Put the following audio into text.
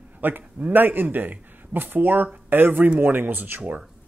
Like night and day. Before, every morning was a chore.